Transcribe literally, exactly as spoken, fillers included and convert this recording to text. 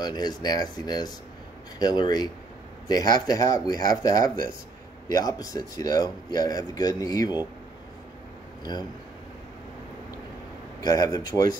And his nastiness, Hillary. They have to have, we have to have this. The opposites, you know. You gotta have the good and the evil. Yeah. Gotta have them choices.